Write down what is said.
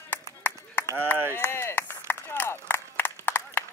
Nice. Yes. Good job.